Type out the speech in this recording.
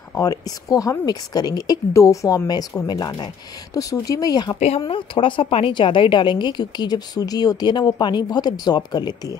और इसको हम मिक्स करेंगे, एक डो फॉर्म में इसको हमें लाना है। तो सूजी में यहाँ पे हम ना थोड़ा सा पानी ज़्यादा ही डालेंगे, क्योंकि जब सूजी होती है ना वो पानी बहुत एब्जॉर्ब कर लेती है।